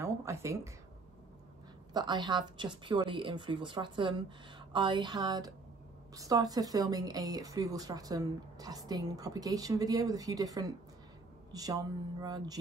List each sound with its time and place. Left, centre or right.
0.0 s speech: centre
2.0 s speech: centre